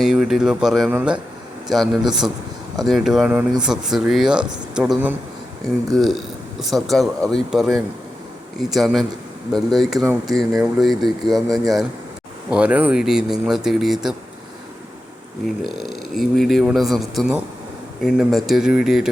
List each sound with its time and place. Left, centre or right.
0.0 s speech: centre
11.4 s speech: centre
12.5 s speech: centre
15.4 s speech: centre